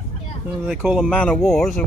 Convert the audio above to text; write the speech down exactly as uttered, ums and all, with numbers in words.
They call them man of wars.